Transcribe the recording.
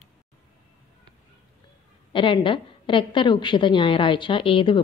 2. രക്തരൂക്ഷിത ഞായറാഴ്ച ഏത്